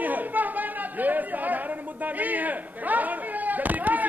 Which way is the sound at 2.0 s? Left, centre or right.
Right.